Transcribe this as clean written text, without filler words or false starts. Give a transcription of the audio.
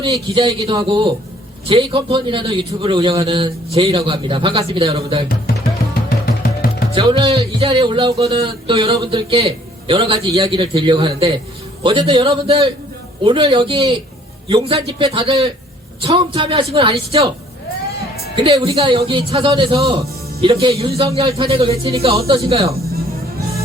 기자이기도 하고 제이컴퍼니라는 유튜브를 운영하는 제이라고 합니다. 반갑습니다, 여러분들. 자, 오늘 이 자리에 올라온 거는 또 여러분들께 여러 가지 이야기를 드리려고 하는데, 어쨌든 여러분들 오늘 여기 용산 집회 다들 처음 참여하신 건 아니시죠? 근데 우리가 여기 차선에서 이렇게 윤석열 탄핵을 외치니까 어떠신가요?